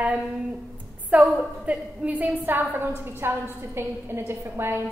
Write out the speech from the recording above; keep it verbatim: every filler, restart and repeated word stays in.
Um, so the museum staff are going to be challenged to think in a different way.